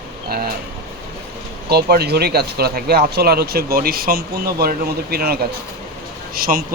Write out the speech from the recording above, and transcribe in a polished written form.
Copper জরি কাজ করা থাকবে। আঁচল আর হচ্ছে বডি, সম্পূর্ণ বডিটার মধ্যে পিরানো কাজ, সম্পূর্ণ।